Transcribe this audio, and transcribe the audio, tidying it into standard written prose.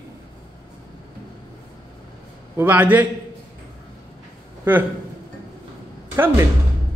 وبعدين كمل.